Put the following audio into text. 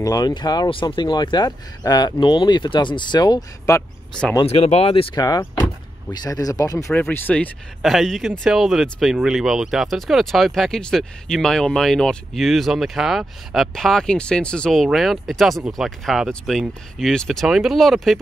Loan car or something like that. Normally, if it doesn't sell, but someone's going to buy this car. We say there's a bottom for every seat. You can tell that it's been really well looked after. It's got a tow package that you may or may not use on the car. Parking sensors all round. It doesn't look like a car that's been used for towing, but a lot of people